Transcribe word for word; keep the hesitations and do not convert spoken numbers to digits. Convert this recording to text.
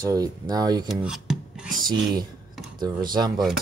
So now you can see the resemblance.